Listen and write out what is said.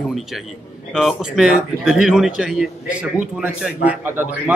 होनी चाहिए, उसमें दलील होनी चाहिए, सबूत होना चाहिए, आदाद शुमार।